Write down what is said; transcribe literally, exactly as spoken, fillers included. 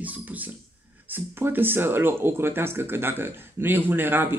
Supusă. Să poată să îl ocrotească, că dacă nu e vulnerabil.